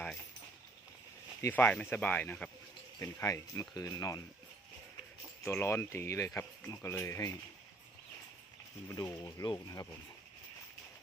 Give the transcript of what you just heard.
พี่ฝ้ายไม่สบายนะครับ เป็นไข้เมื่อคืนนอน ตัวร้อนจีเลยครับมันก็เลยให้ มาดูลูกนะครับผม